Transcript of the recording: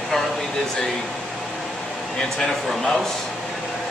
Currently, there's a antenna for a mouse.